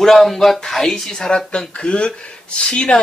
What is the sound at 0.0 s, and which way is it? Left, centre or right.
Speech, centre.